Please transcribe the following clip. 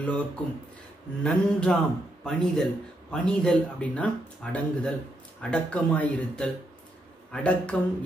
எல்லோருக்கும். நன்றாம் பணிதல். பணிதல் அப்படின்னா அடங்குதல், அடக்கமாயிருத்தல். அடக்கம்.